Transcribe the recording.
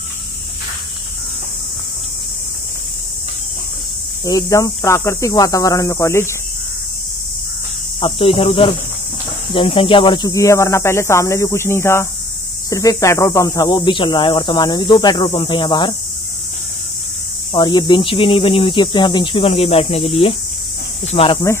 एकदम प्राकृतिक वातावरण में कॉलेज। अब तो इधर उधर जनसंख्या बढ़ चुकी है, वरना पहले सामने भी कुछ नहीं था, सिर्फ एक पेट्रोल पंप था, वो भी चल रहा है वर्तमान में भी। 2 पेट्रोल पंप है यहाँ बाहर। और ये बेंच भी नहीं बनी हुई थी, अब तो यहाँ बेंच भी बन गई बैठने के लिए स्मारक में।